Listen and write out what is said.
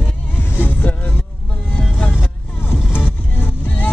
Time of my life.